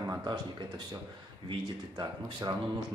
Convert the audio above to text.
Монтажник это все видит и так, но все равно нужно.